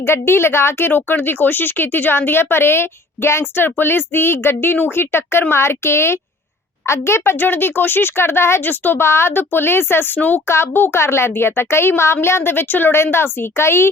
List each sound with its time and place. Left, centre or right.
0.0 s a woman's voice: left